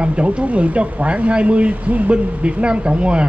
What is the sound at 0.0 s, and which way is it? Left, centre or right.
Speech, right.